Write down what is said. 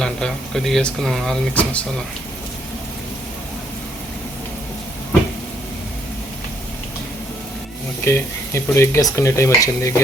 అంట కొద్దిగా వేసుకున్నాం all mix masala. Okay, ఇప్పుడు ఎగ్ వేసుకునే టైం వచ్చింది. ఎగ్.